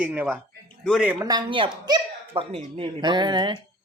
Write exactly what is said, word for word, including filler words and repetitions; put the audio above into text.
ริงเลยว่ะดูดิมันนั่งเงียบกิ๊บบักนี่นี่นี่ ไหน บักนี่ ไหน